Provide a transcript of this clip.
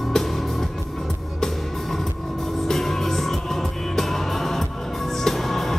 Feel the snow in our time.